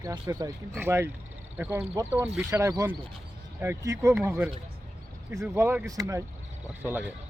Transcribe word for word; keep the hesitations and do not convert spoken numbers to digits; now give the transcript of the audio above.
আসতে চাই, কিন্তু ভাই এখন বর্তমান ভিসাটাই বন্ধ, কি কম করে কিছু বলার কিছু নাই। কষ্ট লাগে।